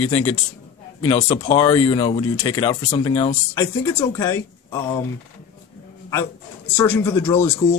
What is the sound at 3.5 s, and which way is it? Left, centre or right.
Speech, centre.